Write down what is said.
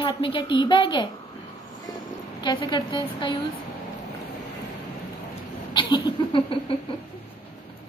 हाथ में क्या टी बैग है? कैसे करते हैं इसका यूज?